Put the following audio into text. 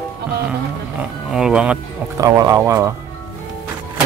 Awal banget waktu awal-awal.